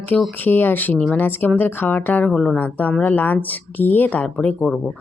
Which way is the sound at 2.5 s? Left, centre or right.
Left.